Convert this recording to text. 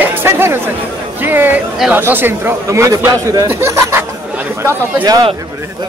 Ξενέρωσε. Και έλα, δώσε intro. Το μου είναι πιάσει, ρε. Κάτω, πες. Γεια.